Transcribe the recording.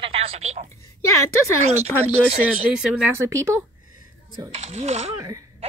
Yeah, it does have a population of 37,000 people. So you are.